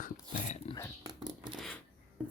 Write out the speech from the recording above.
คือ8นะ